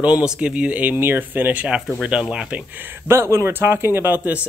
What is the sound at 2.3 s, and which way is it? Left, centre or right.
Speech, centre.